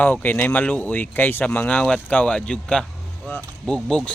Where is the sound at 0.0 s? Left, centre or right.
Left.